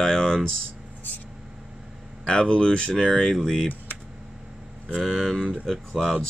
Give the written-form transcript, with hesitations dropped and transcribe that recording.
Ions, Evolutionary Leap, and a Cloud.